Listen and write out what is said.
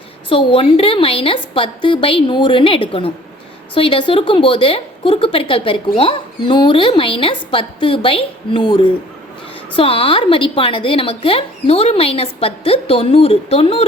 So 1 minus 10 by 100ன்னு எடுக்கணும். So இதை சுருக்கும்போது குறுக்கு பெருக்கல் பெருக்குவோம். 100 minus 10 by 100. So R மதிப்பானது நமக்கு 100 மைனஸ் 10 90. 90.